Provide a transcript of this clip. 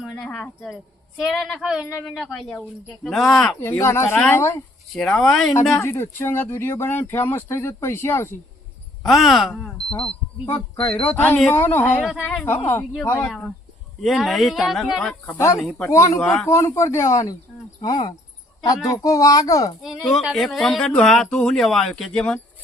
મને હા ચડે. શેરા ના ખાવ, એંડા બેંડા કોઈ લેવું નહીં. ના, એવું ઈંડા ના કરાય? શેરાવાય? આ શેરાવાય ઈંડા? બીજી ડોશી અંગાત વિડીયો બનાવીને ફેમસ થઈ જાય તો પૈસા આવશે. હા. હા, પણ કૈરો થાય એમાંનો કૈરો થાય ને, હા, હા, વિડીયો બનાવવા. એ નહીં, તને કોઈ ખબર નહીં પડતી કોણ ઉપર ડોહા. કોણ ઉપર દેવાની? હા, આ ધોકો વાગ. એ નહીં, તમે તો એક કામ કર ડોહા, તું શું લેવા આવ્યો કે જે મને?